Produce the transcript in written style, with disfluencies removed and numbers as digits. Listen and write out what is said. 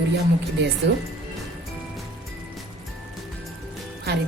મૂકી દેશું. આ રીતે.